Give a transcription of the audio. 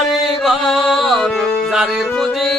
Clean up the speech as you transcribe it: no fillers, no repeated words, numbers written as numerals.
ঘর, যারে খুঁজি।